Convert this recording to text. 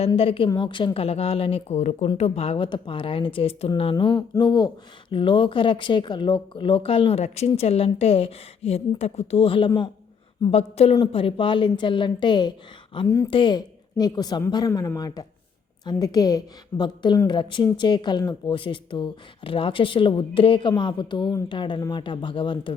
అందరికీ మోక్షం కలగాలని కోరుకుంటూ భాగవత పారాయణ చేస్తున్నాను. నువ్వు లోకాలను రక్షించాలంటే ఎంత కుతూహలమో, భక్తులను పరిపాలించాలంటే అంతే నీకు సంబరం అన్నమాట. అందుకే భక్తులను రక్షించే కళను పోషిస్తూ రాక్షసుల ఉద్రేకమాపుతూ ఉంటాడనమాట భగవంతుడు.